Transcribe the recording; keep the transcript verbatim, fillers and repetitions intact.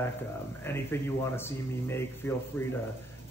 Um, anything you wanna see me make, feel free to